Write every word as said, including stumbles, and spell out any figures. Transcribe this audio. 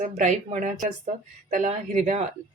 Bribe म्हणा असतं, त्याला हिरव्या.